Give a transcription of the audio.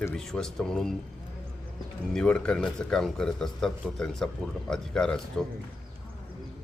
ते विश्वस्त म्हणून निवड करण्याचं काम करत असतात, तो त्यांचा पूर्ण अधिकार असतो.